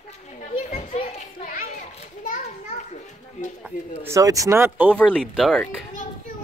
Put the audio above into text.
So it's not overly dark.